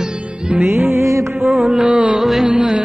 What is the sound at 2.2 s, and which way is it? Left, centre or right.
Music, centre.